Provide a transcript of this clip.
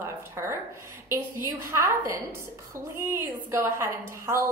Loved her. If you haven't, please go ahead and tell